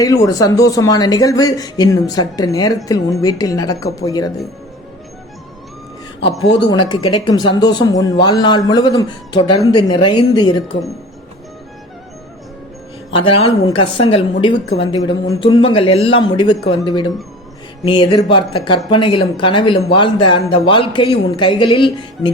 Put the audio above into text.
ஒரு சந்தோஷமான நிகழ்வு இன்னும் சற்று நேரத்தில் உன் வீட்டில் நடக்கப் போகிறது. அப்போது உனக்கு கிடைக்கும் சந்தோஷம் உன் வாழ்நாள் முழுவதும் தொடர்ந்து நிறைந்து இருக்கும். அதனால் உன் கஷ்டங்கள் முடிவுக்கு வந்துவிடும். உன் துன்பங்கள் எல்லாம் முடிவுக்கு வந்துவிடும். நீ எதிர்பார்த்த கற்பனையிலும் கனவிலும் வாழ்ந்த அந்த வாழ்க்கை உன் கைகளில்.